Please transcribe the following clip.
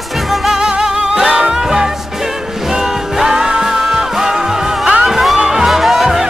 The Lord. Don't question the Lord. I know.